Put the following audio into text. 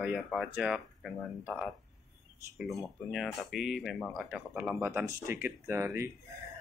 Bayar pajak dengan taat sebelum waktunya, tapi memang ada keterlambatan sedikit dari.